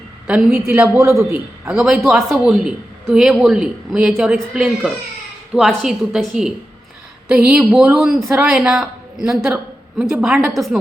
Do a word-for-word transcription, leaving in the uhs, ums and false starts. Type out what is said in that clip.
तन्वी तिला बोलत होती, अगं बाई तू असं बोलली, तू हे बोलली, मग याच्यावर एक्सप्लेन कर, तू अशी तू तशी आहे. तर ही बोलून सरळ आहे ना, नंतर म्हणजे भांडतच नव्हती.